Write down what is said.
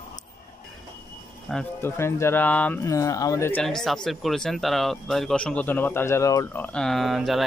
তো ফ্রেন্ড, যারা আমাদের চ্যানেলটি সাবস্ক্রাইব করেছেন তাদেরকে অসংখ্য ধন্যবাদ। আর যারা যারা